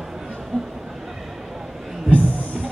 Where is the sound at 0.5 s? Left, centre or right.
Centre.